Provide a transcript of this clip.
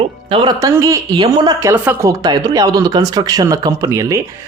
ಅವರ ತಂಗಿ ಯಮುನಾ ಕೆಲಸಕ್ಕೆ ಹೋಗ್ತಾ ಇದ್ರು ಯಾವುದೊಂದು ಕನ್ಸ್ಟ್ರಕ್ಷನ್ ಕಂಪನಿಯಲ್ಲಿ.